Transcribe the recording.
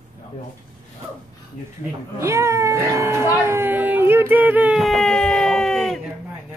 Yay! You did it!